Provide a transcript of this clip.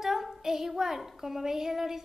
Es igual, como veis el horizonte.